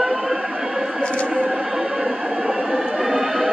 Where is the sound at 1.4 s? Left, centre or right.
Centre.